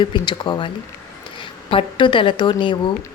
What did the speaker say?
నిరూపించుకోవాలి. పట్టుదలతో నీవు.